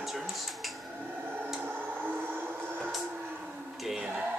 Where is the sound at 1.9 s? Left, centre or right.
Right.